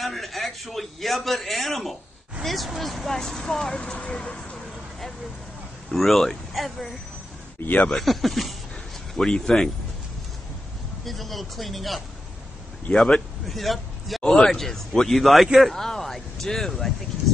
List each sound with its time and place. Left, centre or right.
0.0 s a man's voice: centre
5.9 s a man's voice: centre
7.6 s speech: left
8.0 s a man's voice: centre
9.2 s speech: centre
11.1 s a man's voice: centre
12.9 s speech: centre
13.5 s a man's voice: centre